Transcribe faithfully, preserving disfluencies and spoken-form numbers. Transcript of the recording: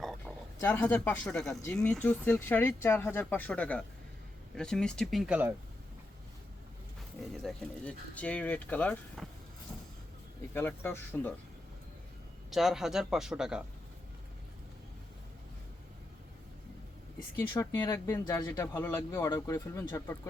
চার হাজার পাঁচশো টাকা। Jimmy Choo silk sari চার হাজার পাঁচশো টাকা। এটা হচ্ছে মিষ্টি পিঙ্ক কালার। এই যে দেখেন, এই যে cherry red colour, এই কালারটাও সুন্দর। চার হাজার পাঁচশো টাকা। স্ক্রিনশট নিয়ে রাখবেন, যার যেটা ভালো লাগবে অর্ডার করে ফেলবেন ঝটপট করে।